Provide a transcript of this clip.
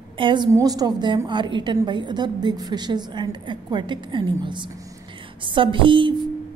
As most of them are eaten by other big fishes and aquatic animals. सभी।